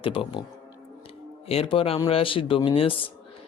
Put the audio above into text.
পাবো। এরপর আমরা আসি ডোমিনেন্স।